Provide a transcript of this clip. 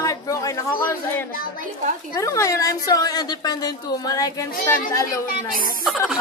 Heartbroken ako kasi ayan na siya. Pero ngayon, I'm strong and independent woman. I can stand alone na. Yes.